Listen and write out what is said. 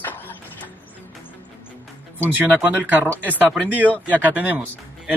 Funciona cuando el carro está prendido y acá tenemos el